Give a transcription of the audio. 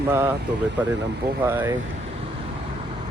Tuloy pa rin ang buhay.